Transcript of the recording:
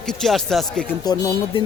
কিছু আসছে আজকে, কিন্তু অন্য অন্য দিন।